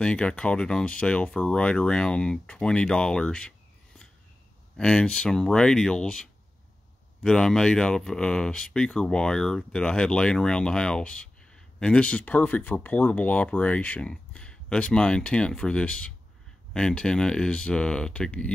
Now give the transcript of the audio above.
Think I caught it on sale for right around $20. And some radials that I made out of speaker wire that I had laying around the house. And this is perfect for portable operation. That's my intent for this antenna, is to